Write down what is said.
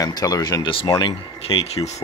And television this morning, KQ4.